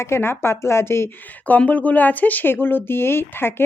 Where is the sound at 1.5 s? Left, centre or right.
Centre.